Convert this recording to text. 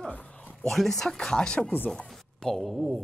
Olha essa caixa, cuzão. Pô.